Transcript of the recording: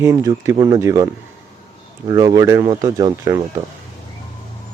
যুক্তিপূর্ণ জীবন, রোবটের মতো, যন্ত্রের মতো।